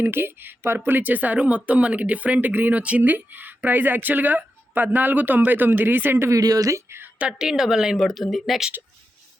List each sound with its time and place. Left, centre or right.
0.0 s speech: right
6.3 s speech: right
7.2 s speech: centre